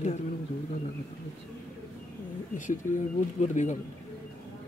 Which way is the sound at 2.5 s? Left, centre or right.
Left.